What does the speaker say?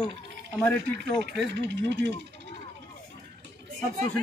हमारे TikTok, Facebook, YouTube सब social.